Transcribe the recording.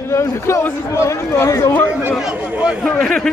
The closest one.